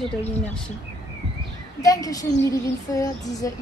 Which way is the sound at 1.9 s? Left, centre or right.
Centre.